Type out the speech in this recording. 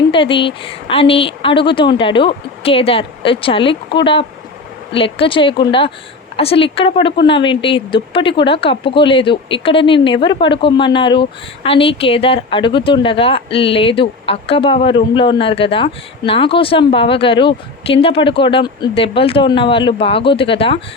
ఏంటది అని అడుగుతూ ఉంటాడు కేదార్. చలికి కూడా లెక్క చేయకుండా అసలు ఇక్కడ పడుకున్నావేంటి, దుప్పటి కూడా కప్పుకోలేదు, ఇక్కడ నిన్నెవరు పడుకోమన్నారు అని కేదార్ అడుగుతుండగా, లేదు అక్క బావ రూమ్లో ఉన్నారు కదా, నా కోసం బావగారు కింద పడుకోవడం దెబ్బలతో ఉన్న వాళ్ళు బాగోదు కదా.